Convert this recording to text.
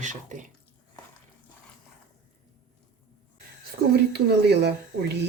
Мішати. В сковорідку налила олії.